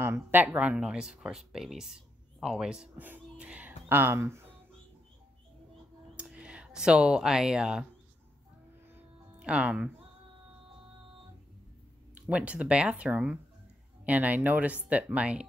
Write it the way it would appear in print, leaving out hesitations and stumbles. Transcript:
Background noise, of course, babies, always. So I went to the bathroom and I noticed that my